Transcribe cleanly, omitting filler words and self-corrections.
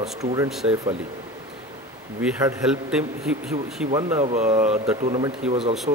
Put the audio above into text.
Student Saif Ali. We had helped him. He won the tournament. He was also